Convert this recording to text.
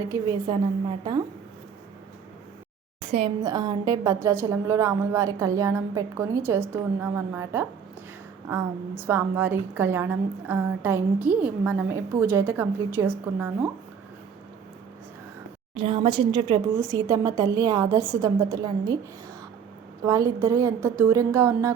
వేసాను అనమాట. సేమ్ అంటే భద్రాచలంలో రాముల వారి కళ్యాణం పెట్టుకొని చేస్తూ ఉన్నాం అన్నమాట. స్వామివారి కళ్యాణం టైంకి మనం పూజ అయితే కంప్లీట్ చేసుకున్నాను. రామచంద్ర ప్రభువు సీతమ్మ తల్లి ఆదర్శ దంపతులు అండి. వాళ్ళిద్దరూ ఎంత దూరంగా ఉన్నా.